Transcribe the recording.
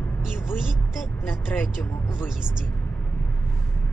І виїдьте на третьому виїзді.